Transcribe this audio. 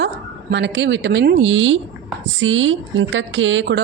మనకి vitamin E, C ఇంకా కే కూడా.